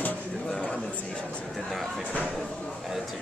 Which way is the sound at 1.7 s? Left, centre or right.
Centre.